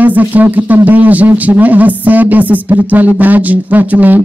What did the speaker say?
Que é o que também a gente, né, recebe essa espiritualidade fortemente.